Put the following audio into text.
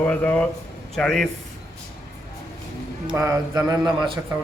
जवळजवळ 40 जणांना माशा.